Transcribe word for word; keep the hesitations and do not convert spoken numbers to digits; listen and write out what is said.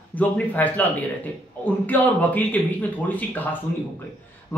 जो अपनी फैसला दे रहे थे, उनके और वकील के बीच में थोड़ी सी कहासुनी हो गई।